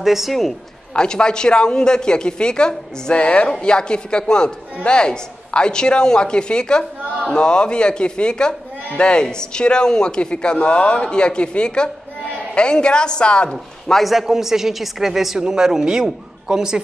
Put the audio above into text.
Desse 1. A gente vai tirar 1 daqui, aqui fica 0 e aqui fica quanto? 10. Aí tira 1, aqui fica 9 e aqui fica 10. Tira 1, aqui fica 9 e aqui fica 10. É engraçado, mas é como se a gente escrevesse o número 1000 como se